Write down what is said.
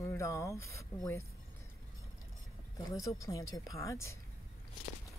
Rudolph with the little planter pot.